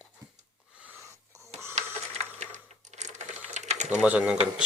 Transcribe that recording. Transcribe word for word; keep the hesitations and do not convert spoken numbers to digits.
넘어졌는 건.